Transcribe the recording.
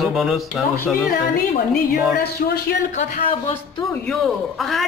बनोस्, राम्रो चलोस्। लक्ष्मी रानी भन्ने यो एउटा सोसियल कथावस्तु यो अगाडि।